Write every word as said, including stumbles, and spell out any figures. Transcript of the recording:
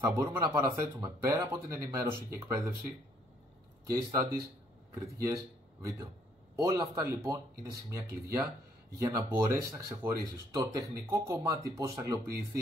Θα μπορούμε να παραθέτουμε πέρα από την ενημέρωση και εκπαίδευση case studies, κριτικές, βίντεο. Όλα αυτά λοιπόν είναι σημεία κλειδιά για να μπορέσεις να ξεχωρίσεις το τεχνικό κομμάτι, πώς θα υλοποιηθεί.